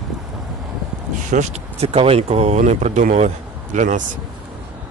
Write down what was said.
Що ж тут цікавенького вони придумали для нас?